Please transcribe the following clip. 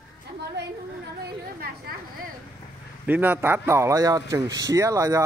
Li no tab tom los yog tseem siab los yog.